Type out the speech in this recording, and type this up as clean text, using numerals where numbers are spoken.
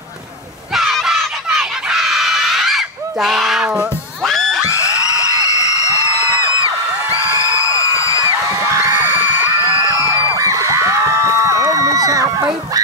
เจ้า โอ้ มีฉากไป